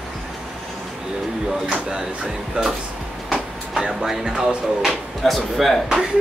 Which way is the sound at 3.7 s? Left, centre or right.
Centre.